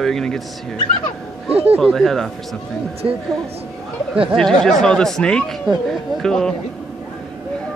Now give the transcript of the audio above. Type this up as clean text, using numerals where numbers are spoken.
You're gonna get to see her pull the head off or something. Tickles. Did you just hold a snake? Cool.